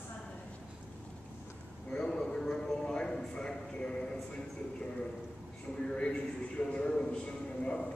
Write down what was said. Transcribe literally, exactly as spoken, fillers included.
Sunday. Well, uh, we were up all night. In fact, uh, I think that uh, some of your agents were still there when the sun came up.